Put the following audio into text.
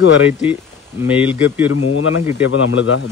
Variety mail guppy ഒരു 3 എണ്ണം കിട്ടിയപ്പോൾ നമ്മളിതാ.